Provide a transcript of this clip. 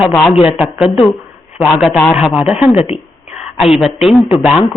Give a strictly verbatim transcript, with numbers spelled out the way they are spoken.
ವಾಗಿರತಕ್ಕದ್ದು ಸ್ವಾಗತಾರ್ಹವಾದ ಸಂಗತಿ. ಐವತ್ತೆಂಟು ಬ್ಯಾಂಕು.